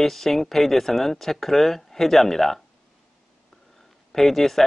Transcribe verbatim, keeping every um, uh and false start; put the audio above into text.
Spacing 페이지에서는 체크를 해제합니다. 페이지.